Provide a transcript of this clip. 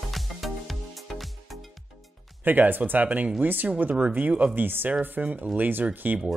Hey guys, what's happening? Luis here with a review of the Seraphim Laser Keyboard.